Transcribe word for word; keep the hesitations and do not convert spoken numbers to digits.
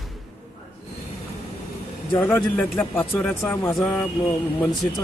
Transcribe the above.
जळगाव जिल्ह्यातल्या पाचोऱ्याचा माझा म- मनसेचा.